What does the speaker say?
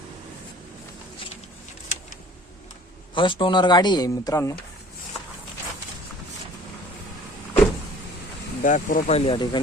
First owner गाडी आहे मित्रांनो. बॅक प्रोफाईल या ठिकाणी.